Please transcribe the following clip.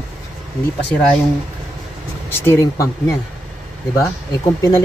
Hindi pa sira yung steering pump niya, 'di ba? Eh kung pinalit